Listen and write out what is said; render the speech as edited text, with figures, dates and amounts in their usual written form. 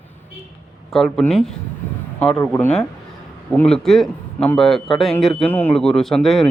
கால் பண்ணி ஆர்டர் கொடுங்க. உங்களுக்கு நம்ம கடை எங்கே இருக்குதுன்னு உங்களுக்கு ஒரு சந்தேகம்.